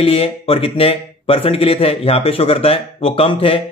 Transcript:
लिए और कितने परसेंट के लिए थे यहाँ पे शो करता है। वो कम थे।